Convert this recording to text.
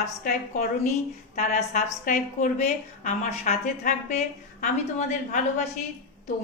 Subscribe করনি তারা subscribe করবে, আমার সাথে থাকবে। আমি তোমাদের ভালোবাসি।